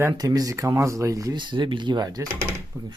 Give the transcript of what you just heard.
Temiz yıkamazla ilgili size bilgi vereceğiz. Bakın.